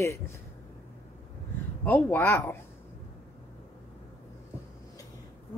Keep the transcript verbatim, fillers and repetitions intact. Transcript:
Oh, wow.